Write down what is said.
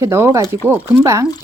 넣어가지고 금방.